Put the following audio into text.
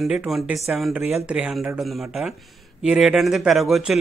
27 real 300 ఉందన్నమాట. ఈ rate అనేది పెరగవచ్చు.